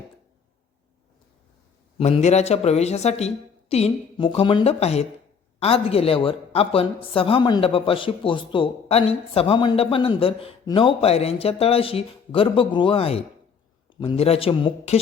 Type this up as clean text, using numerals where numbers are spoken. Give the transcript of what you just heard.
मंदिराच्या प्रवेशासाठी तीन मुखमंडप आहेत. आत गेल्यावर आपण सभामंडपापाशी पोहोचतो आणि सभामंडपानंतर 9 पायऱ्यांच्या तळाशी गर्भगृह आहे. मंदिराचे मुख्य.